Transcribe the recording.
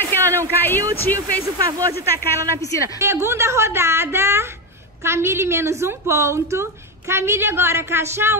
Que ela não caiu, o tio fez o favor de tacar ela na piscina. Segunda rodada, Camille menos um ponto. Camille agora caixa.